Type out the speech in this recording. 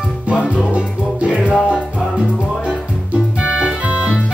Cuando oigo que la tambora.